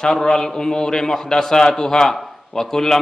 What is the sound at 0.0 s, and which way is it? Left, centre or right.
A man's voice, left.